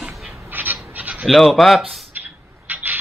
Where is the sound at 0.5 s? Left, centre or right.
Right.